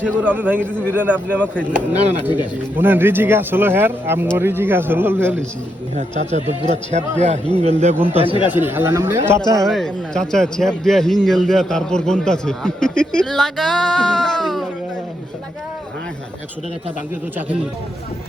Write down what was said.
আমি ভেঙে দিয়েছি বিরিয়ানি, আপনি আমাকে খাইতে। না না না, ঠিক আছে। শুনেন, রিজিক আসলো হ্যার, আমগো রিজিক আসলো লইয়া লইছি। হ্যাঁ, চাচা তো পুরা ছেপ দিয়া হিঙ্গেল দিয়া গুনতাছে। ঠিক আছে, আল্লাহ নাম লিয়া। চাচা হয়ে চাচা ছেপ দিয়া হিঙ্গেল দিয়া তারপর গুনতাছে। লাগাও। হ্যাঁ হ্যাঁ, 100 টাকা চা বাকি তো চা খেলি।